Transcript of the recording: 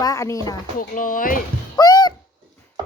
ว่าอันนี้นะ 600 ปื๊ด